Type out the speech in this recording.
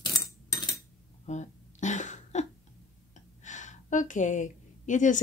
What? Okay, it is.